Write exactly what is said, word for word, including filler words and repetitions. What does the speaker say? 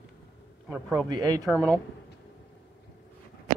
I'm gonna probe the A terminal.